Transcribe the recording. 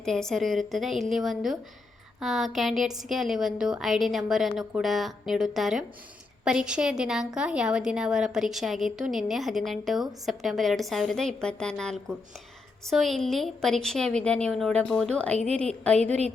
ಹೆಸರು ಇರುತ್ತದೆ. ಇಲ್ಲಿ ಒಂದು ಕ್ಯಾಂಡಿಡೇಟ್ಸ್ಗೆ ಅಲ್ಲಿ ಒಂದು ID ನಂಬರನ್ನು ಕೂಡ ನೀಡುತ್ತಾರೆ. ಪರೀಕ್ಷೆಯ ದಿನಾಂಕ, ಯಾವ ದಿನ ಅವರ ಪರೀಕ್ಷೆ ಆಗಿತ್ತು? ನಿನ್ನೆ 18 ಸೆಪ್ಟೆಂಬರ್ 2024. ಸೊ ಇಲ್ಲಿ ಪರೀಕ್ಷೆಯ ವಿಧ ನೀವು ನೋಡಬಹುದು. ಐದು ರೀತಿ.